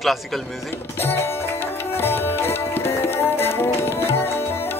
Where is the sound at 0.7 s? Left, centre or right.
Left.